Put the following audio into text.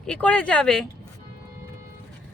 কি করে যাবে?